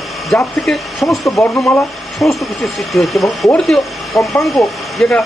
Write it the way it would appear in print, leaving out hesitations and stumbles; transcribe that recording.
যার থেকে সমস্ত বর্ণমালা সমস্ত কিছু সৃষ্টি হয়েছে। এবং ওর যে কম্পাঙ্ক যেটা